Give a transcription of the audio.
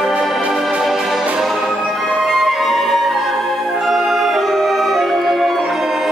(no speech)